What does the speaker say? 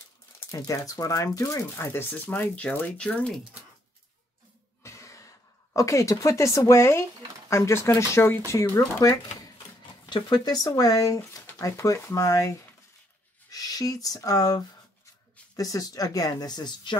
And that's what I'm doing. This is my Gelli journey. Okay, to put this away, I'm just going to show you to you real quick. To put this away, I put my sheets of, this is, again, this is just